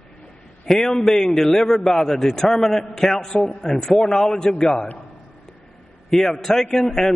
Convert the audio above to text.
Him being delivered by the determinate counsel and foreknowledge of God, ye have taken and